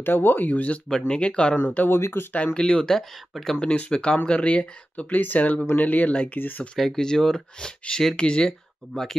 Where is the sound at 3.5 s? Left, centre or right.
Left.